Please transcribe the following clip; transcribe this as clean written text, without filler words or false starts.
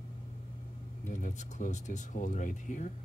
Then let's close this hole right here.